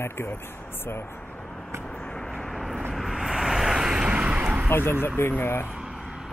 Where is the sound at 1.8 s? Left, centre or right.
Centre; by 4.6 s right.